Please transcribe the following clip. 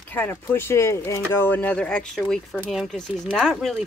kind of push it and go another extra week for him because he's not really